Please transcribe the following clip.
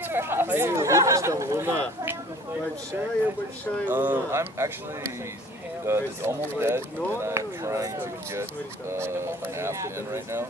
Видишь, там луна. Большая-большая луна. I'm actually it's almost dead, and I'm trying to get an app in right now.